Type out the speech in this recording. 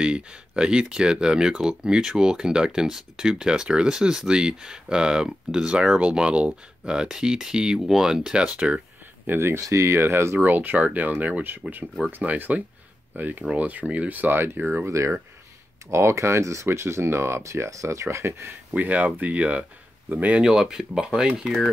The Heathkit mutual conductance tube tester. This is the desirable model TT1 tester. And as you can see, it has the roll chart down there, which works nicely. You can roll this from either side here over there. All kinds of switches and knobs. Yes, that's right. We have the manual up behind here.